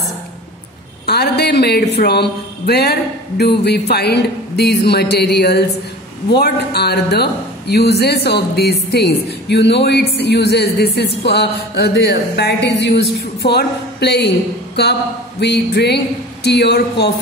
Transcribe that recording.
Are they made from? Where do we find these materials? What are the uses of these things? You know its uses. This is for, the bat is used for playing. Cup, we drink tea or coffee.